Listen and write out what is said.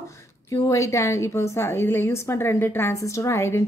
QI இப்போ இதில் use பண்ணுற ரெண்டு டிரான்சிஸ்டரும்.